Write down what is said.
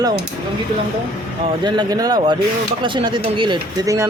Hanggang dito lang to. Oh, diyan lang ginalaw. Ah, di baklasin natin tong gilid. Titingnan.